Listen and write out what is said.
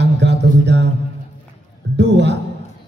Angka tentunya 2.